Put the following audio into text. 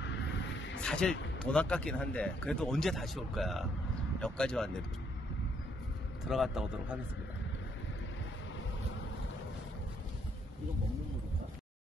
사실 돈 아깝긴 한데 그래도 언제 다시 올 거야. 여기까지 왔네. 들어갔다 오도록 하겠습니다. 이거 먹는 물인가?